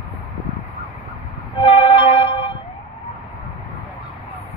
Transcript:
(no speech)